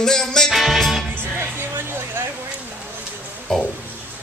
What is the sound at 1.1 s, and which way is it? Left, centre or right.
Music, right.